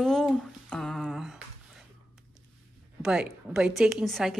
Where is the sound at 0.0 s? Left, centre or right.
Centre.